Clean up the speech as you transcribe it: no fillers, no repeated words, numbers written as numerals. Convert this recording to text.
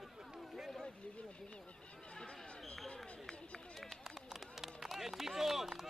Bien, chicos.